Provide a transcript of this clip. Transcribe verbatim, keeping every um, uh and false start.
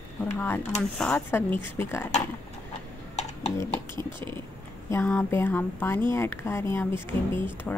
और हाँ, हम साथ साथ मिक्स भी कर रहे हैं। ये देखें जी, यहाँ पे हम पानी ऐड कर रहे हैं। अब इसके बीच थोड़ा।